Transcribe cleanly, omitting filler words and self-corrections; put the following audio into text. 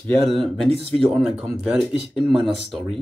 Wenn dieses Video online kommt, werde ich in meiner Story